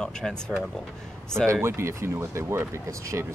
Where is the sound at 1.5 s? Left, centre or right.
Right.